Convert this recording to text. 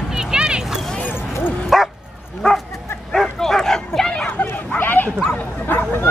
Get it! Get it! Get it!